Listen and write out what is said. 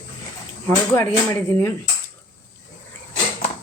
ಅವ್ರಿಗೂ ಅಡುಗೆ ಮಾಡಿದ್ದೀನಿ.